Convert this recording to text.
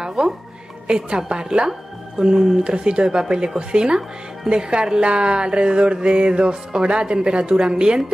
Hago es taparla con un trocito de papel de cocina, dejarla alrededor de 2 horas a temperatura ambiente.